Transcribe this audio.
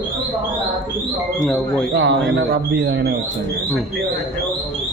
പോയി. അങ്ങനെ റബ്ബ് ചെയ്ത് അങ്ങനെ വെച്ചാൽ.